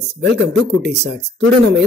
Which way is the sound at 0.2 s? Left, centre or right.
Right.